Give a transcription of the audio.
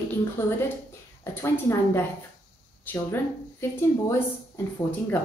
Included 29 deaf children, 15 boys and 14 girls.